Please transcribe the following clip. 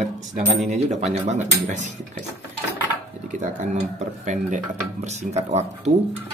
Sedangkan ini aja udah panjang banget durasinya guys. Jadi kita akan memperpendek atau mempersingkat waktu.